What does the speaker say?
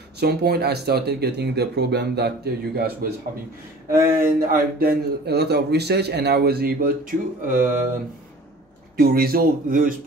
Some point I started getting the problem that you guys was having, and I've done a lot of research and I was able to resolve those.